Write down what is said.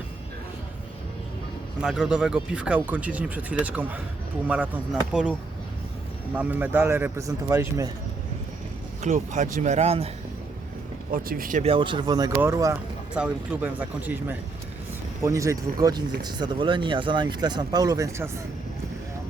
Nagrodowego piwka ukończyliśmy przed chwileczką półmaraton w Neapolu. Mamy medale, reprezentowaliśmy klub Hajime Run. Oczywiście biało-czerwonego orła. Całym klubem zakończyliśmy poniżej 2 godzin, więc zadowoleni, a za nami w tle San Paulo, więc czas.